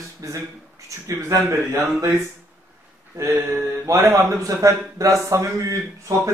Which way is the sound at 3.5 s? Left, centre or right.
Right.